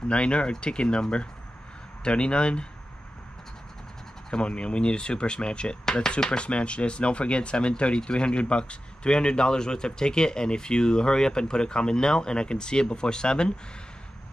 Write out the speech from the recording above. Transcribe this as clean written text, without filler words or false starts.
Niner or ticket number. 39. Come on, man. We need to super smash it. Let's super smash this. Don't forget, 7:30, 300 bucks. $300 worth of ticket. And if you hurry up and put a comment now, and I can see it before 7,